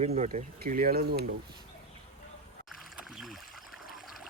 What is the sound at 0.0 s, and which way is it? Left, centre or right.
Speech, right.